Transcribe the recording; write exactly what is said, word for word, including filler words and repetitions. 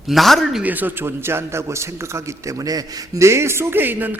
나를 위해서 존재한다고 생각하기 때문에 내 속에 있는.